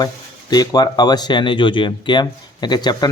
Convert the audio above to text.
તો એકવાર અવશ્ય એને જોજો એમ. કેમ? કે ચેપ્ટર.